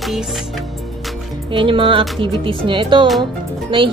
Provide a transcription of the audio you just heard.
Ayan yung mga activities niya. Ito,